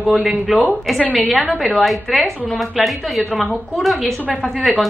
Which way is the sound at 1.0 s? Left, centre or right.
Right.